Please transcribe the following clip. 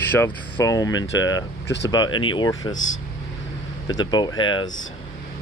Shoved foam into just about any orifice that the boat has.